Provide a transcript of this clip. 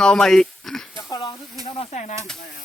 เอามาอีก จะขอลองสักทีนะน้องแสงนะ